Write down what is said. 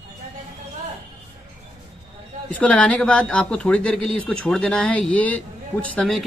इसको लगाने के बाद आपको थोड़ी देर के लिए इसको छोड़ देना है। ये कुछ समय के